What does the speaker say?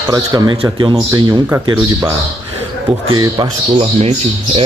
Praticamente aqui eu não tenho um caqueiro de barro, porque particularmente